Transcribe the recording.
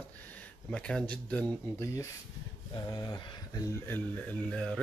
مكان جدا نظيف.